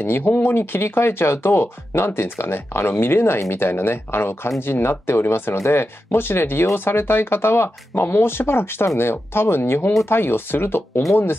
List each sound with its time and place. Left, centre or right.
0.0 s speech: left